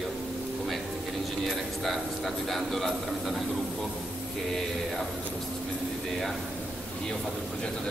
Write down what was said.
Cometti, che è l'ingegnere che sta guidando l'altra metà del gruppo, che ha avuto questa splendida idea. Io ho fatto il progetto.